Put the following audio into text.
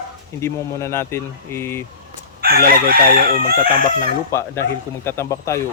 Hindi mo muna natin maglalagay tayo o magtatambak ng lupa dahil kung magtatambak tayo,